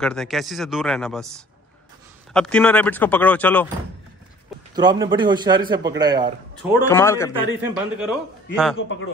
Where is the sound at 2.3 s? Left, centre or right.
Centre.